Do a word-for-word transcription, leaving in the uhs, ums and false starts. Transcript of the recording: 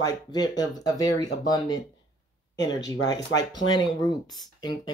Like a, a very abundant energy, right? It's like planting roots and, and